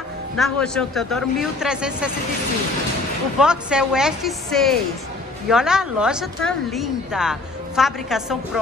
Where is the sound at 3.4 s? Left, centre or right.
Centre.